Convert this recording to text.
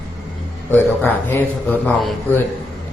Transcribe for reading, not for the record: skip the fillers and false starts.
เปิดโอกาสให้ทดลองพืช